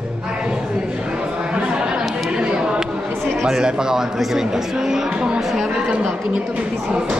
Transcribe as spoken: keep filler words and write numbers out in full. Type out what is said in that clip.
Vale, la he pagado antes de que venga. Eso es como se abre el candado, quinientos veinticinco.